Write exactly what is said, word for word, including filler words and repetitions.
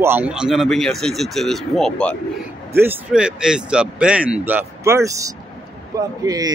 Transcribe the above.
I'm, I'm gonna bring your attention to this wall, but this strip is the Bend, the first fucking.